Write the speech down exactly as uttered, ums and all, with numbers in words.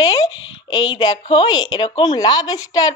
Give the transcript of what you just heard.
এই দেখো, এরকম লাভ স্টার।